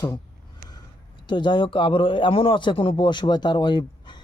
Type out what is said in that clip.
তো যাই হোক, আবার এমনও আছে কোনো প্রবাসী ভাই তার ওয়াইফ।